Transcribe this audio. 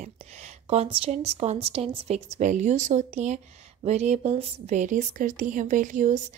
Constants fix values होती हैं, variables varies करती हैं वैल्यूज़।